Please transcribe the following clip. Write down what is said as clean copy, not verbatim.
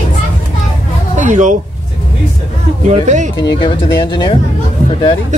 There you go. You want to pay? Can you give it to the engineer for Daddy?